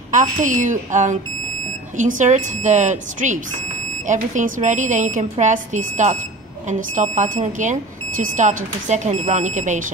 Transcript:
After you insert the strips, everything's ready, then you can press the start and the stop button again to start the second round incubation.